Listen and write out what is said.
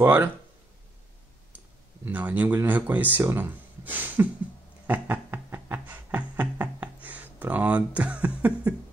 Agora. Não, a língua ele não reconheceu, não. Pronto.